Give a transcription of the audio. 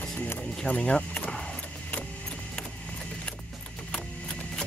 See that end coming up.